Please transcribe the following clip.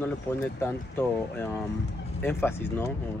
No le pone tanto énfasis, ¿no?